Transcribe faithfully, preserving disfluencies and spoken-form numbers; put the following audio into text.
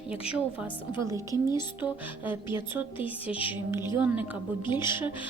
Якщо у вас велике місто, п'ятсот тисяч, мільйонник або більше,